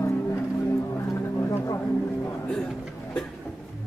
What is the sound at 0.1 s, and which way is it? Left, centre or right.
Music, left.